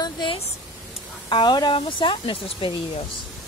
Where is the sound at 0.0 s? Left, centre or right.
Left.